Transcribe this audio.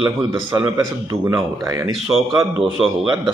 लगभग 10 साल में पैसा दुगना होता है, यानी 100 का 200 होगा 10।